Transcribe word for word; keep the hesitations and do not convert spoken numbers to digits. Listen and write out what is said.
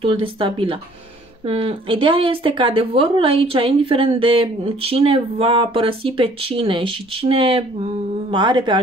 De stabilă. Mm, ideea este că adevărul aici, indiferent de cine va părăsi pe cine și cine mm, are pe.